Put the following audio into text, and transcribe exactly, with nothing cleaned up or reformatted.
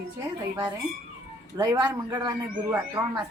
છે રવિવારે, રવિવાર, મંગળવાર અને ગુરુવાર ત્રણમાં.